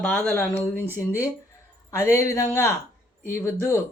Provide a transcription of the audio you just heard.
బాధలు అనుభవించింది. అదేవిధంగా ఈ బుద్ధు.